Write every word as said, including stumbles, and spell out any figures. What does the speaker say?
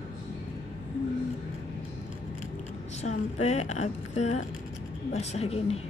Hmm. Sampai agak basah gini.